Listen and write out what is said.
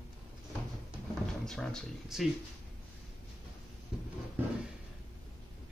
Turn this around so you can see.